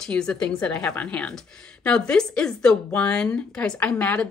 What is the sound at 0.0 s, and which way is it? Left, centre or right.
Speech, centre.